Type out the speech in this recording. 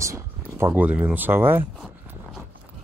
Погода минусовая.